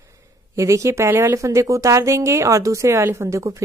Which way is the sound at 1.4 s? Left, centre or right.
Right.